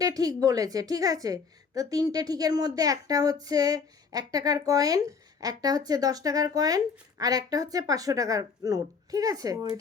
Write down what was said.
ঠিক বলেছে, ঠিক আছে? তো তিনটে ঠিকের মধ্যে একটা হচ্ছে 1 টাকার কয়েন, একটা হচ্ছে 10 টাকার কয়েন, আর একটা হচ্ছে 500 টাকার নোট, ঠিক আছে?